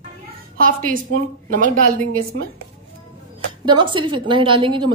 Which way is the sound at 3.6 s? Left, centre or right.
Centre.